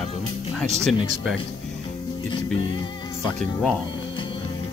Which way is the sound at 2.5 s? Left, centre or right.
Left.